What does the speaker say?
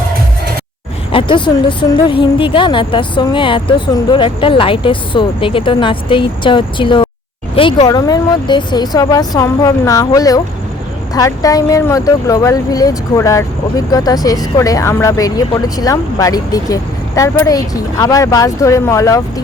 এত সুন্দর সুন্দর হিন্দি গান আর তার সঙ্গে এত সুন্দর একটা লাইটের শো দেখে তো নাচতেই ইচ্ছা হচ্ছিল। এই গরমের মধ্যে সেই সব আর সম্ভব না হলেও থার্ড টাইমের মতো গ্লোবাল ভিলেজ ঘোরার অভিজ্ঞতা শেষ করে আমরা বেরিয়ে পড়েছিলাম বাড়ির দিকে। তারপরে এই কি, আবার বাস ধরে মল অফ the